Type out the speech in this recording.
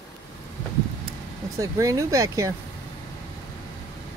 Looks like brand new back here.